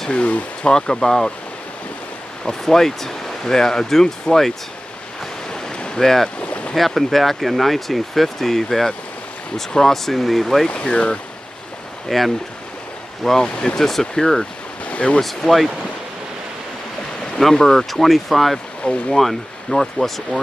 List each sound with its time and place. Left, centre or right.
0.1 s speech: left
0.6 s speech: left
2.6 s speech: centre
5.9 s speech: centre
6.4 s boat: left
7.0 s speech: centre
10.7 s speech: left
12.1 s speech: centre
14.9 s speech: left
15.2 s speech: centre
17.4 s speech: centre
17.9 s speech: centre